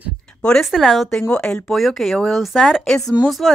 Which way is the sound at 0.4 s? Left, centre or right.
Centre.